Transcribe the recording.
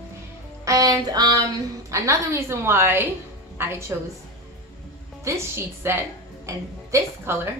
And another reason why I chose this sheet set and this color.